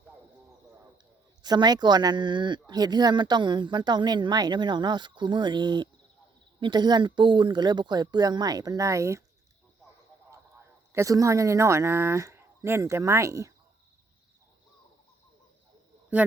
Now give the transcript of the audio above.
สมัยก่อนนั้นเฮ็ดเฮือนมันต้องเน้นไม้เนาะพี่น้องเนาะ คู่มื้อนี้มีแต่เฮือนปูนก็เลยบ่ค่อยเปลืองไม้ปานใด แต่ซุมเฮายังน้อยๆนะ เน้นแต่ไม้